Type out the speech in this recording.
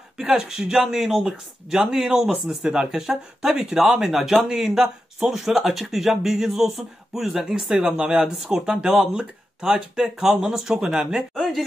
Birkaç kişi canlı yayın olmasını istedi arkadaşlar. Tabii ki de amenna canlı yayında sonuçları açıklayacağım. Bilginiz olsun. Bu yüzden Instagram'dan veya Discord'dan devamlılık takipte kalmanız çok önemli. Öncelikle